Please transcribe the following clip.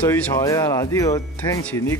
聚財啊！嗱，呢個廳前呢。